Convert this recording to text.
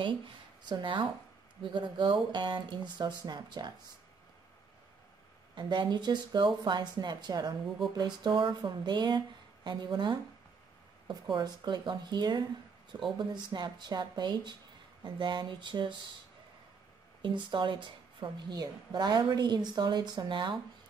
Okay, so now we're gonna go and install Snapchat. And then you just go find Snapchat on Google Play Store from there, and you're gonna, of course, click on here to open the Snapchat page, and then you just install it from here. But I already installed it, so now